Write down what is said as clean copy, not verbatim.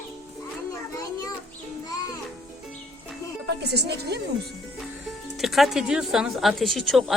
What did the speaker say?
Anne ben yaptım ben. Yaparken sesini ekleyemiyor musun? Dikkat ediyorsanız ateşi çok.